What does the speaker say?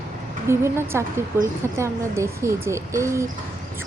বিভিন্ন চাকরির পরীক্ষাতে আমরা দেখি যে এই।